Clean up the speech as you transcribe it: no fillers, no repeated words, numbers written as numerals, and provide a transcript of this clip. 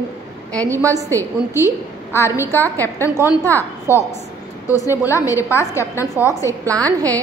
Animals थे उनकी army का कैप्टन कौन था? फॉक्स। तो उसने बोला मेरे पास कैप्टन फॉक्स एक प्लान है।